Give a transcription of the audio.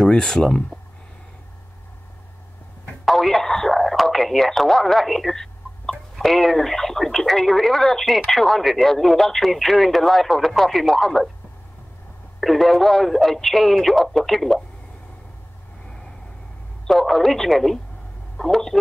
Jerusalem. Oh, yes. Okay, yeah. So what that is, is it was actually 200 years. It was actually during the life of the Prophet Muhammad. There was a change of the Qibla. So originally, Muslims